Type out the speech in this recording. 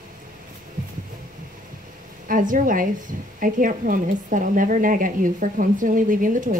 As your wife, I can't promise that I'll never nag at you for constantly leaving the toilet.